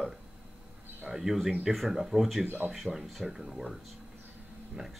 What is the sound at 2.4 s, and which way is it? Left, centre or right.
Speech, right.